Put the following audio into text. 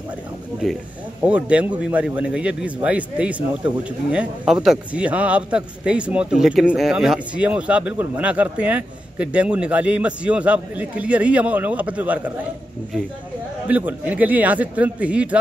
हमारे गाँव के जी। और वो डेंगू बीमारी बन गई है। 20, 22, 23 मौतें हो चुकी हैं अब तक। जी हाँ, अब तक 23 मौतें। लेकिन लेकिन CMO साहब बिल्कुल मना करते हैं कि डेंगू निकालिए ही मत। सीएमओ साहब क्लियर ही हम अपने व्यवहार कर रहे हैं जी बिल्कुल। इनके लिए यहाँ से तुरंत ही।